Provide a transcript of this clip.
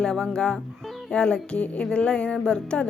ಲವಂಗ, ಏಲಕ್ಕಿ ಇದೆಲ್ಲ ಏನೇನು ಬರುತ್ತೋ.